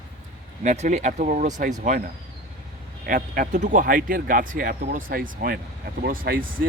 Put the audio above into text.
Naturally এত বড় বড় সাইজ হয় না, এতটুকু হাইটের গাছে এত বড় সাইজ হয় না, এত বড় সাইজের।